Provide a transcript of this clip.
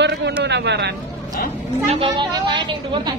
Kuno tambaran. Hah? Nang wonge main ning dhuwur tak.